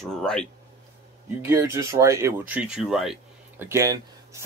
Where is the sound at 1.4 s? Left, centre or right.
Centre.